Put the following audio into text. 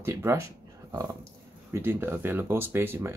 Tip brush within the available space. You might